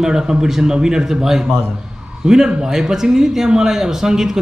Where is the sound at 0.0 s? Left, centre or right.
Centre.